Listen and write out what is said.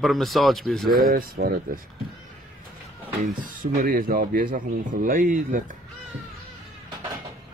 Massage besigheid. Dis wat dit is. En Sumarie is daar besig om hom geleidelik.